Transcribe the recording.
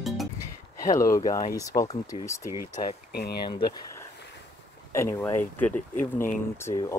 Hello guys, welcome to Steery Tech, and anyway, good evening to all.